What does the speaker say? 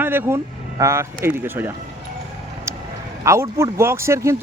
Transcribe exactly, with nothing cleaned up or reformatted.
দেখুন, এইদিকে সোজা আউটপুট বক্সের কিন্তু।